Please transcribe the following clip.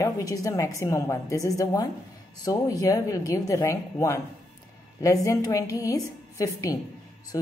Out which is the maximum one. This is the one. So here we'll give the rank 1. Less than 20 is 15. So